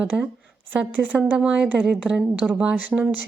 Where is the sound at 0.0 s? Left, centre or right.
Centre.